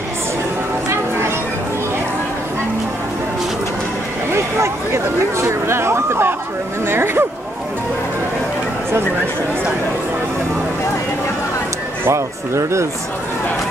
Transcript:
We can like get the picture, but I don't want the bathroom in there. So the restroom side. Wow, so there it is.